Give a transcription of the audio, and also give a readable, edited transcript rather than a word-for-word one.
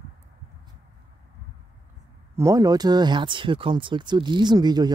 Moin Leute, herzlich willkommen zurück zu diesem Video hier.